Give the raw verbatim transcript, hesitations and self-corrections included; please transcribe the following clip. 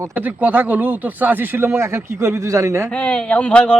তুই কথা কলু, তোর চাচি শুনলে আমাকে এখন কি করবি তুই জানি না। হ্যাঁ, এখন ভয়।